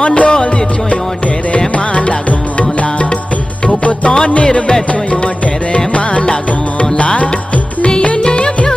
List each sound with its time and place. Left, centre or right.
0.0 s music: left
2.0 s music: left
6.8 s music: left
8.2 s music: left